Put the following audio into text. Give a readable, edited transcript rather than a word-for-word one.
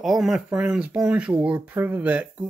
All my friends, bonjour, privet,